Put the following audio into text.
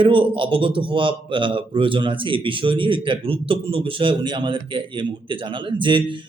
অবগত হওয়া প্রয়োজন আছে এই বিষয় নিয়ে। একটা গুরুত্বপূর্ণ বিষয় উনি আমাদেরকে এই মুহূর্তে জানালেন যে।